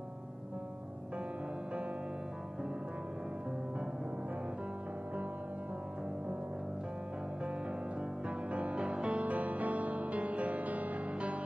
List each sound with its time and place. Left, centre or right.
8.3 s music: right